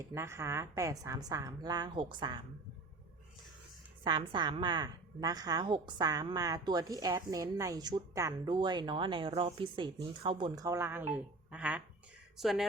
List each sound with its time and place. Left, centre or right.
0.1 s a woman's voice: centre
4.0 s a woman's voice: centre